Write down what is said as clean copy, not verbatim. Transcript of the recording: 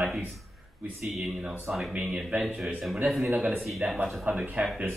Like we see in, you know, Sonic Mania Adventures, and we're definitely not going to see that much of how the characters